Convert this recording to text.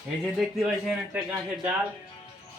এই যে দেখতে পাচ্ছেন একটা গাছের ডাল।